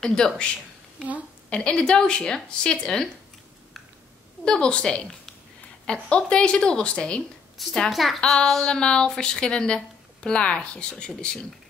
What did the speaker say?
Een doosje. Ja. En in het doosje zit een dobbelsteen. En op deze dobbelsteen staan allemaal verschillende plaatjes, zoals jullie zien.